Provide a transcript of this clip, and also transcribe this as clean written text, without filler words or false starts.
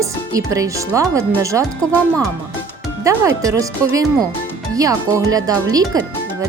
І прийшла ведмежаткова мама. Давайте розповімо, як оглядав лікар.